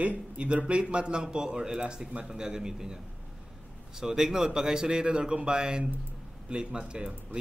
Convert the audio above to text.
Okay? Either plate mat lang po or elastic mat yung gagamitin niya. So, take note, pag isolated or combined, plate mat kayo.